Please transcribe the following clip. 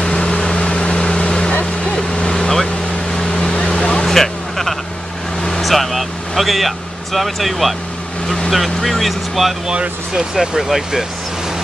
That's good. Oh wait. Okay. Sorry, Mom. Okay, yeah. So I'm going to tell you why. There are three reasons why the waters are so separate like this.